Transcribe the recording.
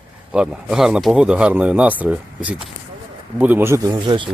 Ладно, гарна погода, гарного настрою. Усі будемо жити, незважаючи.